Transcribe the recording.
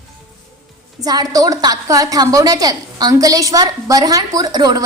झाडतोड तात्काळ थांबवण्यात यावी. अंकलेश्वर बऱ्हाणपूर रोडवर.